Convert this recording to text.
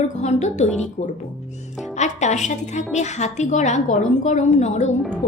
ঘন্ট তৈরি করব। আর তার সাথে থাকবে হাতে গড়া গরম গরম নরম।